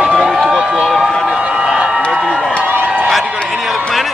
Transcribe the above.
To go to other planets, where do you go? If I had to go to any other planet?